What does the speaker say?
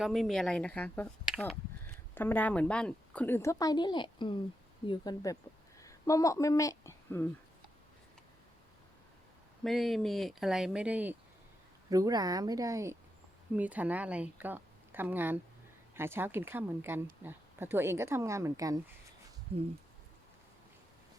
ก็ไม่มีอะไรนะคะ ก็ ธรรมดาเหมือนบ้านคนอื่นทั่วไปนี่แหละ อยู่กันแบบ เมาะๆแม่ๆ ไม่ได้มีอะไรไม่ได้ หรูหราไม่ได้ มีฐานะอะไรก็ทำงาน หาเช้ากินข้ามเหมือนกันนะพาทัวเองก็ทำงานเหมือนกัน